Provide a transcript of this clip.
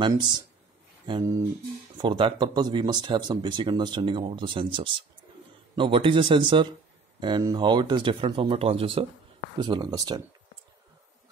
MEMS, and for that purpose we must have some basic understanding about the sensors. Now what is a sensor and how it is different from a transducer, this we'll understand.